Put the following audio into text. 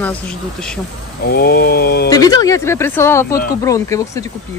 Нас ждут еще. О, Ты видел, я тебе присылала фотку Бронко? Его, кстати, купили.